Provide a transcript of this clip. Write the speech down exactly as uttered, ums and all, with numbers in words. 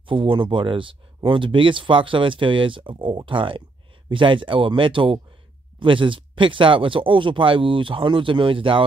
for Warner Brothers, one of the biggest box office failures of all time. Besides Elemental versus Pixar, which will also probably lose hundreds of millions of dollars.